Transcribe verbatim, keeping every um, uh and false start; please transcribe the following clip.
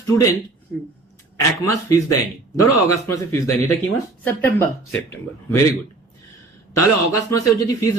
Student এক মাস ফিস দেয়নি, ধরো অগাস্ট মাসে ফিস দেয়নি, এটা কি মাস? September. September, very good. তাহলে অগাস্ট মাসে যদি ফিস